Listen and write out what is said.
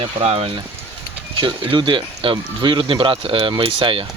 Правильне. Що люди, двоюрідний брат Мойсея.